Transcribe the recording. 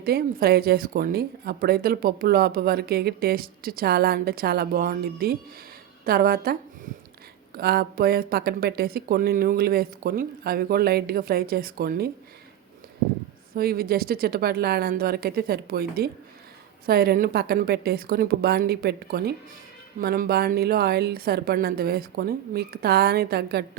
అయితే ఫ్రై చేసుకోండి. అప్పుడైతే పప్పు లోపల వరకు టేస్ట్ చాలా అంటే చాలా బాగుండిద్ది. తర్వాత పొయ్యి పక్కన పెట్టేసి కొన్ని నూగులు వేసుకొని అవి కూడా లైట్గా ఫ్రై చేసుకోండి. సో ఇవి జస్ట్ చిటపటలాడేంత వరకు అయితే సరిపోయిద్ది. సో అవి రెండు పక్కన పెట్టేసుకొని ఇప్పుడు బాండీ పెట్టుకొని మనం బాండీలో ఆయిల్ సరిపడినంత వేసుకొని మీకు తానికి తగ్గట్టు.